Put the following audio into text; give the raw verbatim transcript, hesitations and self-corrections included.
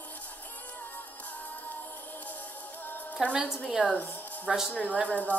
Kind of reminds me of Russian Roulette, Red Velvet.